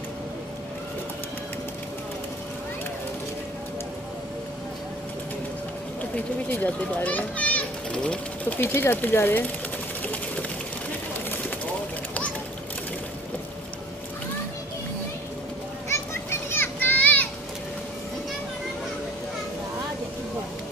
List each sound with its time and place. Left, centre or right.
6.5 s a child's voice: centre
8.5 s speech: left
15.9 s children playing: left